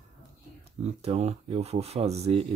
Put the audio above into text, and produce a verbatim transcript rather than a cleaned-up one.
Então eu vou fazer.